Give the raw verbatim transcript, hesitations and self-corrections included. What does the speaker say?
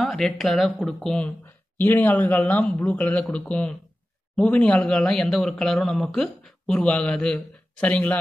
Red கலராக கொடுக்கும். ஈரணி ஆல்கஹால்லாம் blue கலரில் கொடுக்கும். மூவினி ஆல்கஹால்லாம் எந்த ஒரு கலரும் நமக்கு உருவாகாது. சரிங்களா?